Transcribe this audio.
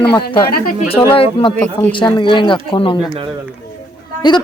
ಮತ್ತ ಚಲೋ ಐತ್. ಮತ್ತ ಫಂಕ್ಷನ್ಗೆ ಹೆಂಗ ಹಾಕೊಂಡಂಗ ಇದು.